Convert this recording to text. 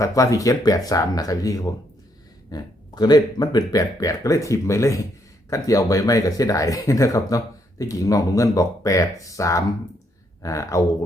ว่าที่เขียน83นะครับพี่ครับผม ก็เลยมันเป็น88ก็เลยทิมไปเลยขั้นที่เอาใบไม้ก็เสียดาย นะครับเนาะที่จริงน้องถุงเงินบอก83เอา